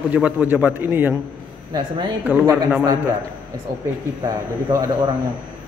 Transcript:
Pejabat-pejabat ini yang Nah, sebenarnya itu keluar nama standar SOP kita. Jadi kalau ada orang yang